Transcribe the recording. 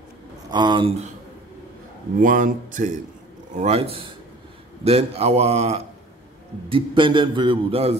and one tail. All right, then our dependent variable, that's